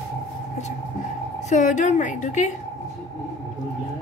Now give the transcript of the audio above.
So don't mind, okay?